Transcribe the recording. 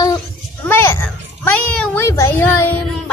Mấy quý vị ơi.